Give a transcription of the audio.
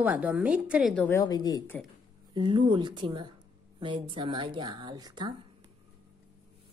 Vado a mettere dove ho, vedete, l'ultima mezza maglia alta.